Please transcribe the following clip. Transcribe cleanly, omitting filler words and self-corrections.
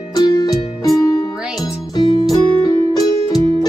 Great.